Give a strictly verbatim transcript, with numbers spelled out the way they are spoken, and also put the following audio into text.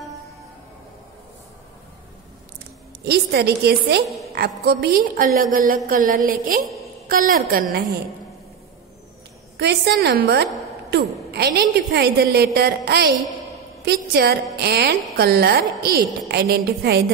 इस तरीके से आपको भी अलग अलग कलर लेके कलर करना है। Question number two, identify the letter I picture and colour it. Identify the